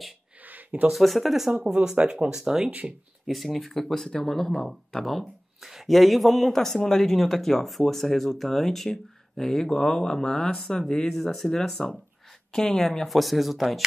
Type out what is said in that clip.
Então, se você está descendo com velocidade constante, isso significa que você tem uma normal, tá bom? E aí, vamos montar a segunda lei de Newton aqui, ó. Força resultante é igual a massa vezes aceleração. Quem é a minha força resultante?